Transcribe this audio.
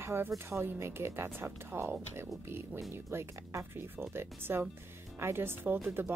However tall you make it, that's how tall it will be when you, like, after you fold it. So I just folded the